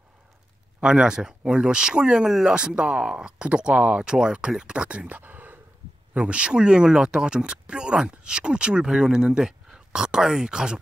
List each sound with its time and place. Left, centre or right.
0.8 s speech: centre; by 5.6 s right
6.1 s speech: right